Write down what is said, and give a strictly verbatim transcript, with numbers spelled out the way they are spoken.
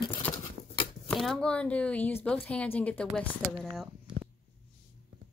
And I'm going to use both hands and get the rest of it out.